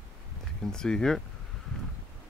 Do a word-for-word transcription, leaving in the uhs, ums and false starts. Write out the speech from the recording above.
As you can see here.